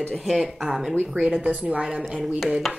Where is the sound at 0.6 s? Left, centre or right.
Centre.